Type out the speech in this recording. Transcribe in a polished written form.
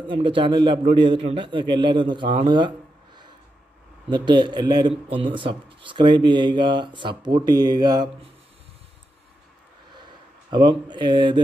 നമ്മുടെ ചാനലിൽ അപ്ലോഡ് ചെയ്തിട്ടുണ്ട്. അതൊക്കെ എല്ലാവരും ഒന്ന് കാണുക. എന്നിട്ട് എല്ലാവരും ഒന്ന് സബ്സ്ക്രൈബ് ചെയ്യുക, സപ്പോർട്ട് ചെയ്യുക. അപ്പം ഇത്.